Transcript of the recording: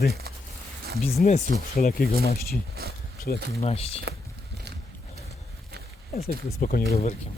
Biznesu wszelakiej maści. Ja sobie tutaj spokojnie rowerkiem.